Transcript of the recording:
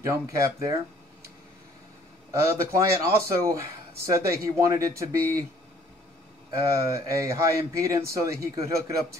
Dome cap there. The client also said that he wanted it to be a high impedance so that he could hook it up